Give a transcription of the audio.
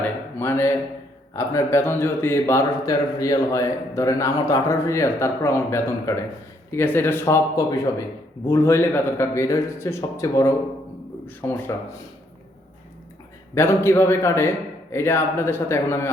মানে আপনার বেতন যদি 1200-1300 রিয়াল হয়, ধরেন আমার তো 1800 রিয়াল, তারপর আমার বেতন কাটে, ঠিক আছে। এটা সব কপি সবই ভুল হইলে বেতন কাটবে, এটা হচ্ছে সবচেয়ে বড় সমস্যা। বেতন কিভাবে কাটে এটা আপনাদের সাথে এখন আমি।